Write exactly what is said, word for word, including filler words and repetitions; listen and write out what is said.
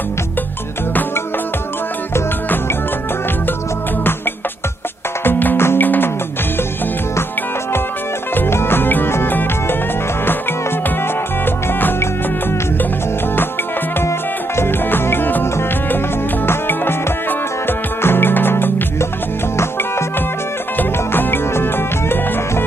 In the middle of the night, you got a red rhinestone.